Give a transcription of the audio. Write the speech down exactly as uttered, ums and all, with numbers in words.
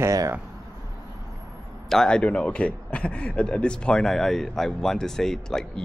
Care. I, I don't know, okay. at, at this point, I, I, I want to say like.